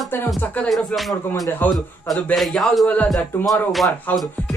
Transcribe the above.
ತಾನೇ ಒಂದು ಸಕ್ಕತ್ತಾಗಿರೋ ಫಿಲಮ್ ನೋಡ್ಕೊಂಡ್ ಬಂದೆ. ಹೌದು, ಅದು ಬೇರೆ ಯಾವ್ದು ಅಲ್ಲ, the tomorrow war. ಹೌದು.